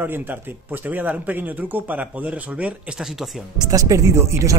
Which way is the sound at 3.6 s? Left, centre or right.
Right.